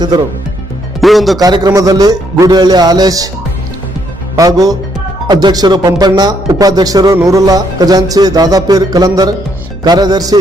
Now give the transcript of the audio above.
ಈ ಒಂದು ಕಾರ್ಯಕ್ರಮದಲ್ಲಿ ಗೂಡಿಹಳ್ಳಿ ಹಾಲೇಶ್ ಹಾಗೂ ಅಧ್ಯಕ್ಷರು ಪಂಪಣ್ಣ, ಉಪಾಧ್ಯಕ್ಷರು ನೂರುಲ್ಲಾ, ಖಜಾಂಚಿ ದಾದಾಪೀರ್ ಕಲಂದರ್, ಕಾರ್ಯದರ್ಶಿ.